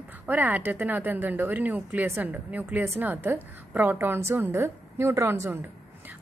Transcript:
ഒരു ആറ്റത്തിനകത്ത് എന്തുണ്ട്? ഒരു ന്യൂക്ലിയസ് ഉണ്ട്. ന്യൂക്ലിയസിനകത്ത് പ്രോട്ടോൺസും ഉണ്ട്, ന്യൂട്രോൺസും ഉണ്ട്.